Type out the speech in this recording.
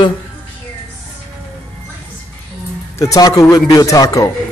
The taco wouldn't be a taco.